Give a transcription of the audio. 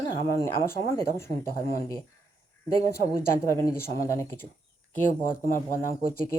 না আমার আমার সম্বন্ধে, তখন শুনতে হয় মন দিয়ে। দেখবেন সব জানতে পারবেন নিজের সম্বন্ধে অনেক কিছু। কেউ তোমার বদনাম করছে, কেউ।